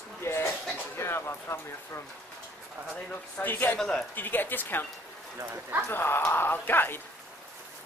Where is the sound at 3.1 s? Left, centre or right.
Left.